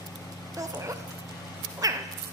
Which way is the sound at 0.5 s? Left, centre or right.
Right.